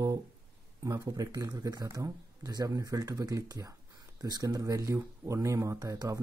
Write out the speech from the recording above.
मैं आपको प्रैक्टिकल करके दिखाता हूँ। जैसे आपने फिल्टर पे क्लिक किया तो इसके अंदर वैल्यू और नेम आता है, तो आपने।